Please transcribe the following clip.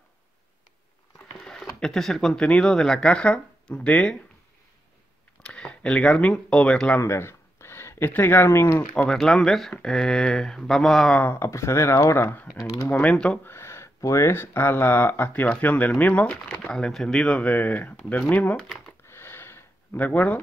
Este es el contenido de la caja de el Garmin Overlander. Este Garmin Overlander, vamos a proceder ahora en un momento pues a la activación del mismo, al encendido del mismo, ¿de acuerdo?